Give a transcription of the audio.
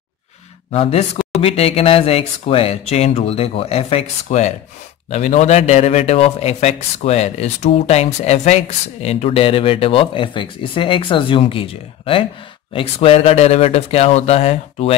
Now this could be taken as x square, chain rule. देखो fx square. Now we know that derivative of fx square is 2 times fx into derivative of fx. इसे x assume कीजिए, right? X square का derivative क्या होता है? 2x.